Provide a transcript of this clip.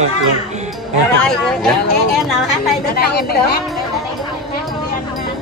Rồi, em nào hát đây đứng đây em được.